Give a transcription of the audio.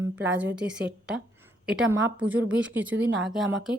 Palazzo যে সেটটা, এটা মা পুজোর বেশ কিছুদিন আগে আমাকে।